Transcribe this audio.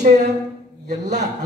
ವಿಷಯ ಎಲ್ಲ.